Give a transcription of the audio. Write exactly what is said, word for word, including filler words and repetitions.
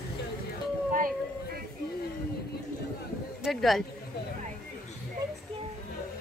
Good girl.